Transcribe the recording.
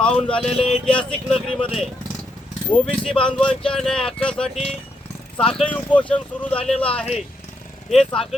पाहून झालेल्या ऐतिहासिक नगरीमध्ये ओबीसी बांधवांच्या न्याय हक्कासाठी साखळी उपोषण सुरू झालेलं आहे. हे साखळी.